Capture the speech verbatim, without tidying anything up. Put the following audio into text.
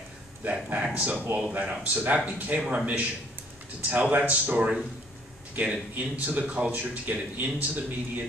that backs up all of that up. So that became our mission, to tell that story, to get it into the culture, to get it into the media.